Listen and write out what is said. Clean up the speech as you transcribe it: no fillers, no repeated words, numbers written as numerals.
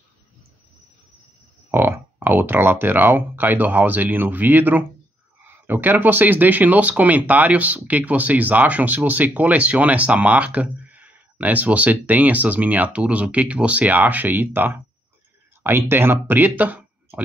Ó, a outra lateral, Kaido House ali no vidro. Eu quero que vocês deixem nos comentários o que que vocês acham, se você coleciona essa marca, né? Se você tem essas miniaturas, o que que você acha aí, tá? A interna preta, olha.